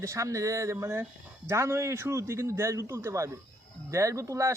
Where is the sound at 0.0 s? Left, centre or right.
Right.